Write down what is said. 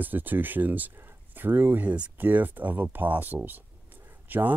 Institutions through his gift of apostles. John.